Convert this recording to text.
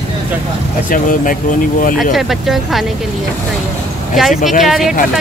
अच्छा वो मैक्रोनी वो वाली। अच्छा बच्चों के खाने के लिए सही है। क्या इसके क्या रेट?